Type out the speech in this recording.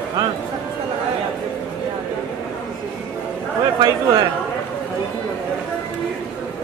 हाँ, वो फैजू है।